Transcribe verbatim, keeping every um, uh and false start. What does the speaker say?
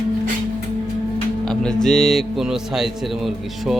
আপনি যে কোনো সাইজের মুরগি সব।